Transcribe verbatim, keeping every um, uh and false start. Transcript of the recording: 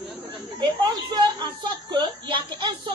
Et on veut en sorte qu'il n'y a qu'un seul.